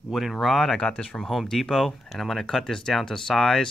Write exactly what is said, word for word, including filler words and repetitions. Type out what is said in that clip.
wooden rod. I got this from Home Depot, and I'm gonna cut this down to size.